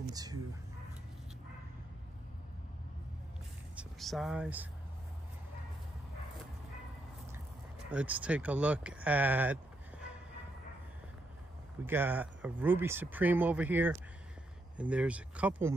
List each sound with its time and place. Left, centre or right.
0.1 s speech: centre
3.7 s speech: centre
7.9 s speech: centre
11.8 s speech: centre